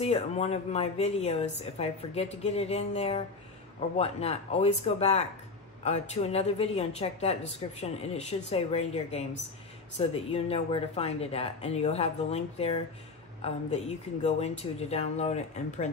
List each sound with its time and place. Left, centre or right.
0.0 s a woman's voice: centre
14.2 s a woman's voice: left